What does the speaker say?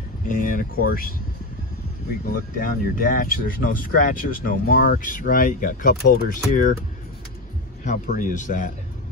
And of course, we can look down your dash. There's no scratches, no marks, right? You got cup holders here. How pretty is that?